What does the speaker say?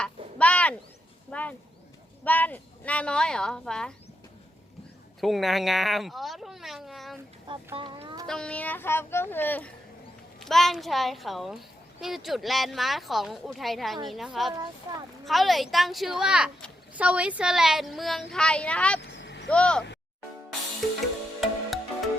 บ้านนาน้อยเหรอฟ้า ทุ่งนางาม อ๋อทุ่งนางาม ป๊าป๊า ตรงนี้นะครับก็คือบ้านชายเขา นี่คือจุดแลนด์มาร์คของอุทัยธานีนะครับ เขาเลยตั้งชื่อว่าสวิตเซอร์แลนด์เมืองไทยนะครับดู